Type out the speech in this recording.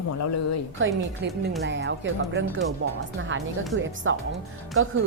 หัวเราเลย เคยมีคลิปหนึ่งแล้วเกี่ยวกับเรื่อง Girl Boss นะคะ นี่ก็คือ F2 ก็คือ